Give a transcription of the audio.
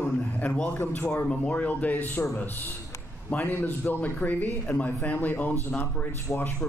And welcome to our Memorial Day service. My name is Bill McCravey, and my family owns and operates Washburn